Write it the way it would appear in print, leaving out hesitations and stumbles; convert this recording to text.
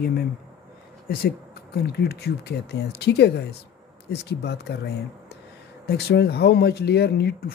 mm, इसे concrete cube कहते हैं। ठीक है गाइस, इसकी बात कर रहे हैं। Next one, how much layer need to